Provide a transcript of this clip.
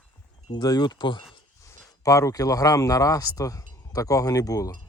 Дають по пару кілограм на раз, то такого не було.